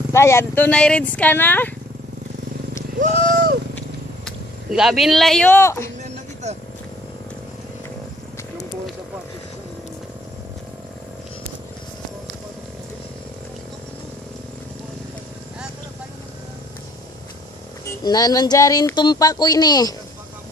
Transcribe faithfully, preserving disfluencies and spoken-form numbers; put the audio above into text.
Tayad to na Rids ka na. Woo! Grabe layo. Nan manjarin tumpa ko ini.